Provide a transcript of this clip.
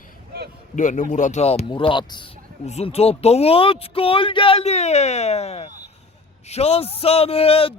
Döndü Murat'a. Murat. Uzun top Davut. Gol geldi. Şans anı.